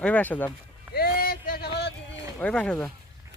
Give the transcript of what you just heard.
ওই পাশে যাও, ওই পাশে যাও।